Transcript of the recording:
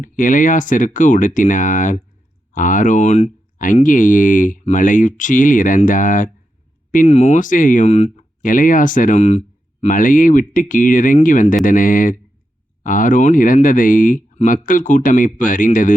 எலெயாசருக்கு உடுத்தினார். Aaron அங்கேயே மலையுச்சியில் இறந்தார். பின் மோசேயும் எலெயாசரும் மலையை விட்டு கீழிறங்கி வந்தனர். ஆரோன் இறந்ததை மக்கள் கூட்டமைப்பு அறிந்தது.